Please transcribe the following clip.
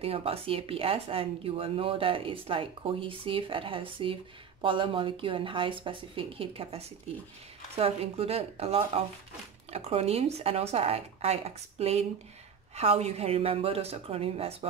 About CAPS, and you will know that it's like cohesive, adhesive, polar molecule, and high specific heat capacity. So I've included a lot of acronyms, and also I explain how you can remember those acronyms as well.